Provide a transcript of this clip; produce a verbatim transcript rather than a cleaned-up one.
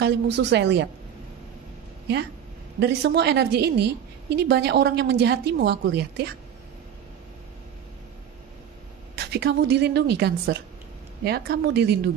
Sekali musuh saya lihat. Ya, dari semua energi ini, ini banyak orang yang menjahatimu aku lihat ya. Tapi kamu dilindungi, Cancer. Ya, kamu dilindungi.